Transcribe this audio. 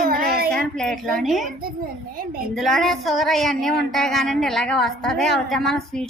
ఇందులో వేసాను ప్లేట్లోని. ఇందులోనే షుగర్ అవన్నీ ఉంటాయి కానండి, ఇలాగే వస్తుంది. అయితే మనం స్వీట్.